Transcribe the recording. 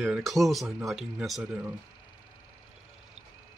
And a clothesline knocking Nessa down.